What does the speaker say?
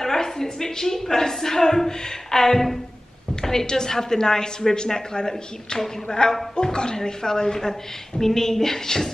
The rest, and it's a bit cheaper, so and it does have the nice ribbed neckline that we keep talking about. Oh god, I nearly fell over then. My knee nearly just